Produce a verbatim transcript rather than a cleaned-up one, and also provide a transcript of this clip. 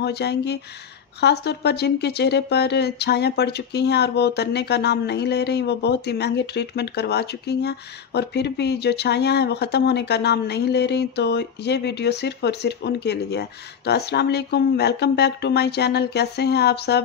हो जाएंगी। ख़ास तौर पर जिनके चेहरे पर छाइयाँ पड़ चुकी हैं और वो उतरने का नाम नहीं ले रही, वो बहुत ही महंगे ट्रीटमेंट करवा चुकी हैं और फिर भी जो छाइयाँ हैं वो ख़त्म होने का नाम नहीं ले रही, तो ये वीडियो सिर्फ़ और सिर्फ उनके लिए है। तो अस्सलाम वालेकुम, welcome back to my channel। कैसे हैं आप सब?